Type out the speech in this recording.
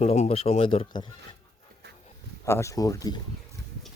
লম্বা সময় দরকার। হাঁস মুরগি।